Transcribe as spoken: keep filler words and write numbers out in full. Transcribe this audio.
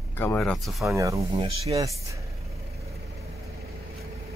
Kamera cofania również jest.